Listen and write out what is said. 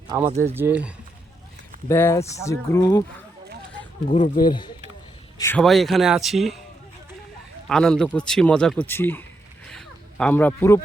আমাদের যে ব্যাচ, যে গ্রুপের সবাই এখানে আছি, আনন্দ করছি, মজা করছি। আমরা পুরো।